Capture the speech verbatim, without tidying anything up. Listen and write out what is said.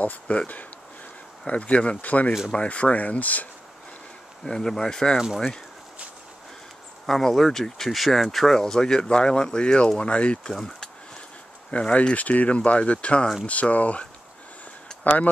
But I've given plenty to my friends and to my family. I'm allergic to chanterelles. I get violently ill when I eat them. And I used to eat them by the ton, so I must.